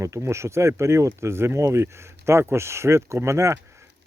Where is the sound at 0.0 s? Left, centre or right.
Right.